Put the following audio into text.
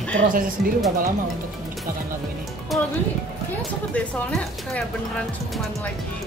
Prosesnya sendiri berapa lama untuk menciptakan lagu ini? Kalau lagu ini kayaknya cepet deh, soalnya kayak beneran cuman lagi.